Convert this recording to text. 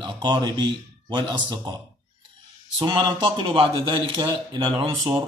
الأقارب والأصدقاء. ثم ننتقل بعد ذلك إلى العنصر.